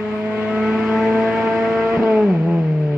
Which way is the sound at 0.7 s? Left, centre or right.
Centre.